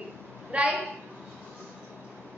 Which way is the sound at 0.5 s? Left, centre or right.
Right.